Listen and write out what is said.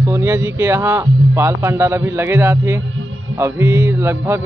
सोनिया जी के यहाँ पाल पंडाल अभी लगे जात हे। अभी लगभग।